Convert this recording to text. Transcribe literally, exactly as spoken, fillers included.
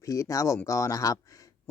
Piece นะครับผมก็นะครับ